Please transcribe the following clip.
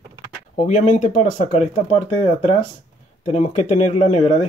Obviamente para sacar esta parte de atrás tenemos que tener la nevera.